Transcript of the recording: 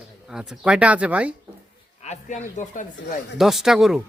আচ্ছা, কয়টা আছে ভাই? আজকে আমি 10টা দিছি ভাই। 10টা গরু।